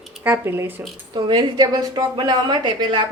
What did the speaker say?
કાપી લઈશું. તો વેજીટેબલ સ્ટોક બનાવવા માટે પહેલાં.